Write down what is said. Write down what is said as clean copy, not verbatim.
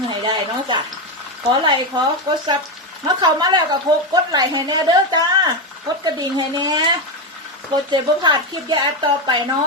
ให้ได้เนาะจ้ะ ขอไลค์ขอกด sub มาเข้ามาแล้วก็กดไลค์ให้แน่เด้อจ้ากดกระดิ่งให้แน่ กดเจ็บบ่พลาดคลิปยายอัดต่อไปเนาะ